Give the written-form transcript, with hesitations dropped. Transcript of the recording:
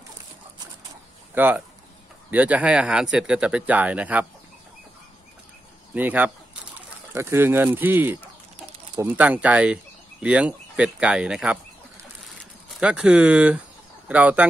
ก็ เดี๋ยวจะให้อาหารเสร็จก็จะไปจ่ายนะครับ นี่ครับ ก็คือเงินที่ ผมตั้งใจเลี้ยงเป็ดไก่นะครับ ก็คือ เราตั้ง